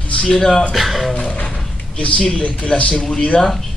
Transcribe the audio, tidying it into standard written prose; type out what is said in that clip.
Quisiera decirles que la seguridad